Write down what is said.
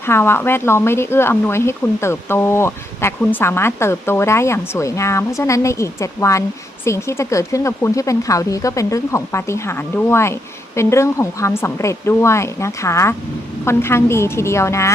ภาวะแวดล้อมไม่ได้เอื้ออำนวยให้คุณเติบโต แต่คุณสามารถเติบโตได้อย่างสวยงาม เพราะฉะนั้นในอีก 7 วัน สิ่งที่จะเกิดขึ้นกับคุณที่เป็นข่าวดีก็เป็นเรื่องของปาฏิหาริย์ด้วย เป็นเรื่องของความสำเร็จด้วยนะคะ ค่อนข้างดีทีเดียวนะ